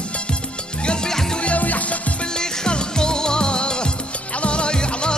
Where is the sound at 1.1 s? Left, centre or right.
Centre.